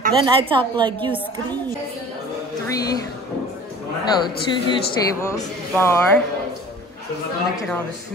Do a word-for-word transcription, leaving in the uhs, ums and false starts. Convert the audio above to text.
Then I talk like you, scream. Three, no, two huge tables, bar. Look at all the food.